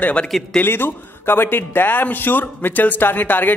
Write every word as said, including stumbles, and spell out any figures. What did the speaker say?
ఎవరికి తెలీదు. కాబట్టి డ్యామ్ షూర్ మిచెల్ స్టార్క్ ని టార్గెట్.